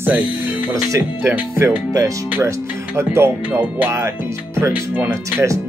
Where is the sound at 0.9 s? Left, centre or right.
Right.